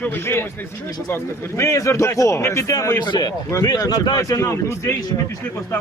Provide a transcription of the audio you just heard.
Ви чимось не згідні, будь ласка, зверніться. Ви звертайтеся, кого? ми підемо і все. Ви надайте нам людей, щоб ми пішли поставили.